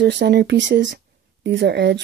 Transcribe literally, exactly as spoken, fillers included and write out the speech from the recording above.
These are center pieces. These are edge.